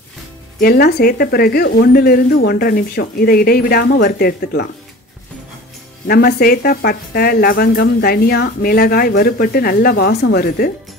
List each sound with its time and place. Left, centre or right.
0.6 s speech: left
6.0 s speech: left